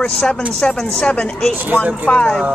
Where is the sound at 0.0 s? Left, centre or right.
Centre.